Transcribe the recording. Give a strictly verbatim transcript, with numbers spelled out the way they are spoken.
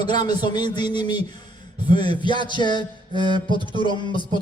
Programy są między innymi w Wiacie, e, pod którą spod